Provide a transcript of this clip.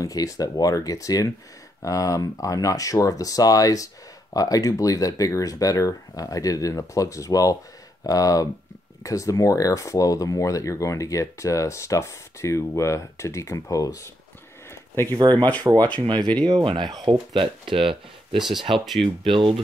In case that water gets in. I'm not sure of the size. I do believe that bigger is better. I did it in the plugs as well, because the more airflow, the more that you're going to get stuff to decompose. Thank you very much for watching my video, and I hope that this has helped you build.